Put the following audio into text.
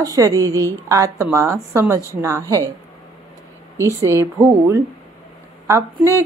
अशरीरी आत्मा समझना है। इसे भूल अपने।